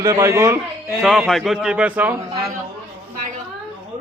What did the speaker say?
পাই গ'ল। চাওঁ ভাগ্যত কি পাই চাওঁ।